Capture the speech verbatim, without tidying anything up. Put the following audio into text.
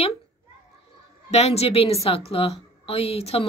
Bence beni sakla. Ay tamam.